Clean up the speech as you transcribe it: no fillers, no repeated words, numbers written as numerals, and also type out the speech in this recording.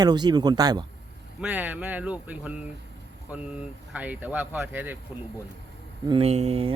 โรซี่เป็นคนใต้บ่ แม่ลูกเป็นคนไทยแต่ว่าพ่อแท้เป็นคนอุบล นี่